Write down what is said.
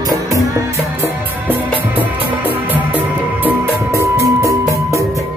(no speech)